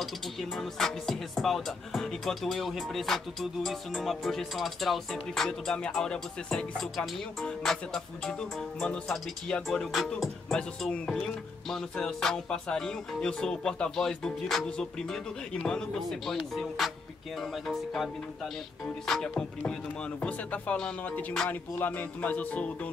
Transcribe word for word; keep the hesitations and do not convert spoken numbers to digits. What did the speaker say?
Porque, mano, sempre se respalda. Enquanto eu represento tudo isso numa projeção astral, sempre dentro da minha aura você segue seu caminho, mas cê tá fudido, mano, sabe que agora eu grito, mas eu sou um vinho, mano, cê é só um passarinho. Eu sou o porta-voz do grito dos oprimidos. E, mano, você pode ser um pouco pequeno, mas não se cabe num talento, por isso que é comprimido, mano. Você tá falando até de manipulamento, mas eu sou o dono.